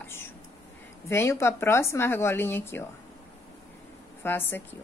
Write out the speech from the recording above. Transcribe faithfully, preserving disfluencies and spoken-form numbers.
Venho pra próxima argolinha aqui, ó. Faço aqui, ó.